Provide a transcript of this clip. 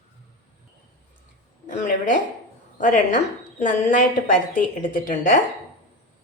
നമ്മളിവിടെ ഒരെണ്ണം നന്നായിട്ട് പരത്തി എടുത്തിട്ടുണ്ട്.